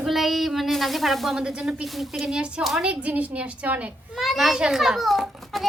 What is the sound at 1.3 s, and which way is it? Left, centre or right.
Speech, centre.